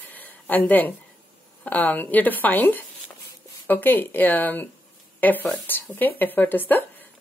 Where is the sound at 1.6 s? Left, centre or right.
Left.